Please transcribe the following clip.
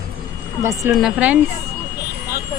బస్సులు ఉన్నాయి ఫ్రెండ్స్.